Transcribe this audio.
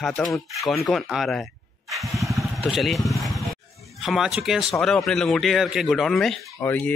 दिखाता हूँ कौन कौन आ रहा है। तो चलिए, हम आ चुके हैं सौरभ अपने लंगोटिया के गोडाउन में, और ये।